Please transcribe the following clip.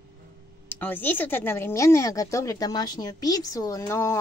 А вот здесь вот одновременно я готовлю домашнюю пиццу, но